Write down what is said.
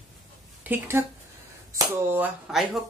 ঠিকঠাক। So I hope.